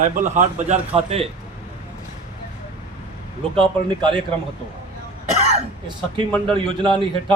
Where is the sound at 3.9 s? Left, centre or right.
Right.